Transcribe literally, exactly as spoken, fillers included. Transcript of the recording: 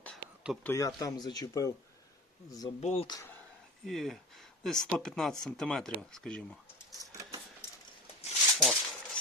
Тобто я там зачепив за болт і десь сто п'ятнадцять сантиметрів, скажімо. От.